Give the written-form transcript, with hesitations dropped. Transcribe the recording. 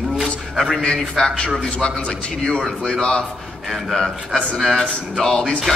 Rules. Every manufacturer of these weapons, like TDO and Vladof and SNS and Dahl, these guys.